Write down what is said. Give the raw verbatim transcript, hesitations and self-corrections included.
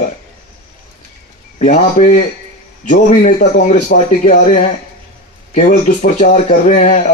है। यहाँ पे जो भी नेता कांग्रेस पार्टी के आ रहे हैं, केवल दुष्प्रचार कर रहे हैं।